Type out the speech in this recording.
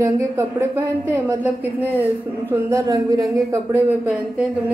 बिरंगे कपड़े पहनते हैं, मतलब कितने सुंदर रंग बिरंगे कपड़े वे पहनते हैं। तुमने।